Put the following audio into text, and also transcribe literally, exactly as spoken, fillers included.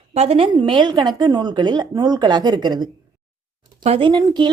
பதினெண் மேல்கணக்கு நூல்களில் நூல்களாக இருக்கிறது. பதினெண் கீழ்.